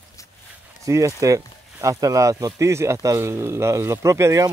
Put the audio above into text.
Sí, hasta las noticias, hasta la propia, digamos.